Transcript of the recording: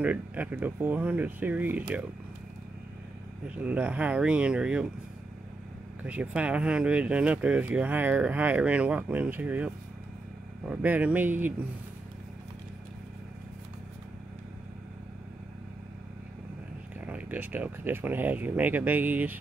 After the 400 series, yo. This is a little higher end, yo. Cause your 500s and up there is your higher end Walkmans here, yep. Or better made. It's got all your good stuff. Cause this one has your Mega Bass.